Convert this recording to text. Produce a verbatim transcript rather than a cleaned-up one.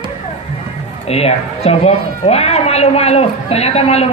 Iya, coba. Wah, malu-malu. Ternyata malu.